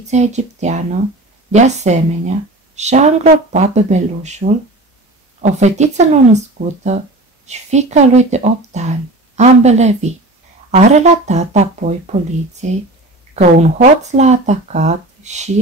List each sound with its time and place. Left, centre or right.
0.0 s speech: right